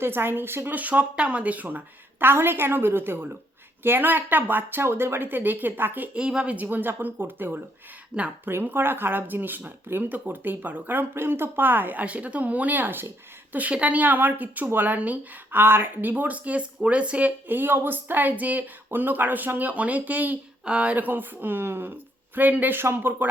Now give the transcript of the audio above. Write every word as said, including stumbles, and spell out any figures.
চায়নি, সেগুলো সবটা আমাদের শোনা। তাহলে কেন বেরোতে হলো? কেন একটা বাচ্চা ওদের বাড়িতে রেখে তাকে এইভাবে জীবনযাপন করতে হলো? না, প্রেম করা খারাপ জিনিস নয়, প্রেম তো করতেই পারো, কারণ প্রেম তো পায় আর সেটা তো মনে আসে। তো সেটা নিয়ে আমার কিচ্ছু বলার নেই। আর ডিভোর্স কেস করেছে এই অবস্থায় যে অন্য কারোর সঙ্গে অনেকেই এরকম ফ্রেন্ডের সম্পর্ক।